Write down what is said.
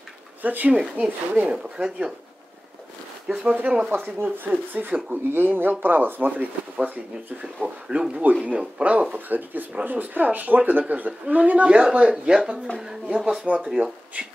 Зачем я к ней все время подходил? Я смотрел на последнюю циферку, и я имел право смотреть эту последнюю циферку. Любой имел право подходить и спрашивать, Ну, спрашивать. Сколько на каждое. Но не надо. Я посмотрел.